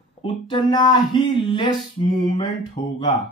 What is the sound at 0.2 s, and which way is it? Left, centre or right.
Speech, centre.